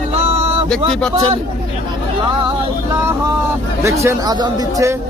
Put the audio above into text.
দেখতেই পাচ্ছেন, দেখছেন আজান দিচ্ছে।